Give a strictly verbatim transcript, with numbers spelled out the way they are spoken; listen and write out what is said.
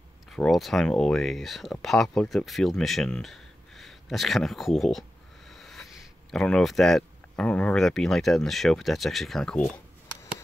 For all time, always. Apocalyptic Field Mission. That's kind of cool. I don't know if that... I don't remember that being like that in the show, but that's actually kind of cool.